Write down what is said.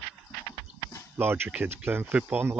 Larger kids playing football on the